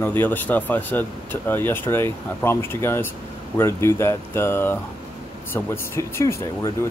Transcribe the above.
The other stuff I said yesterday, I promised you guys, we're going to do that. So what's Tuesday? We're going to do it.